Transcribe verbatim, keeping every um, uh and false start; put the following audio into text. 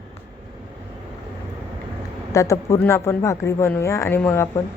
तर आता पूर्ण आपण भाकरी बनवूया आणि मग आपण.